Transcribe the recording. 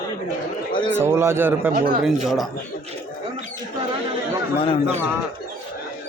16,000 రూపాయలు బోల్ రేంజ్ జోడ. బాగానే ఉంది.